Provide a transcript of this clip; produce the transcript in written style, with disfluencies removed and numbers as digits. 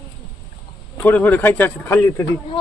थोडे थोडे खायचे असते, खाल्ली तरी.